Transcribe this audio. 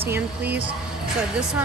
Stand, please. So this one.